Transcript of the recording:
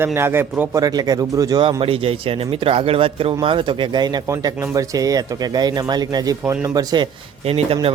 તમને આ ગાય પ્રોપર એટલે કે રૂબરૂ જોવા મળી જાય છે. અને મિત્રો, આગળ વાત કરવામાં આવે તો કે ગાયના કોન્ટેક્ટ નંબર છે એ, તો કે ગાયના માલિકના જે ફોન નંબર છે એની તમને.